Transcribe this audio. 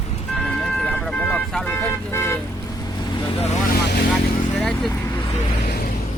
અને મેં કીધું આપણે બ્લોક ચાલુ કરી દઈએ. તો જો રોડમાં ગાડી ઊભી રાખી દીધી છે.